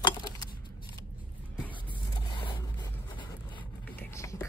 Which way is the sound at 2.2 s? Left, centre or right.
Centre.